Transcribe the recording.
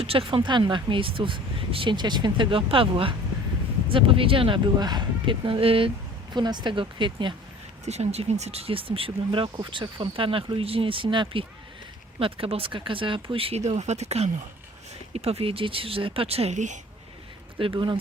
Trzech Fontannach, miejscu ścięcia świętego Pawła. Zapowiedziana była 12 kwietnia 1937 roku w Trzech Fontannach Luiginie Sinapi. Matka Boska kazała pójść jej do Watykanu i powiedzieć, że Pacelli, który był